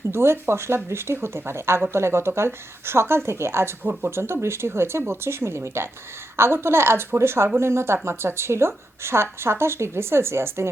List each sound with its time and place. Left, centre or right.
0.1 s speech: right